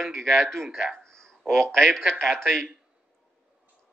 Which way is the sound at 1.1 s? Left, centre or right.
Centre.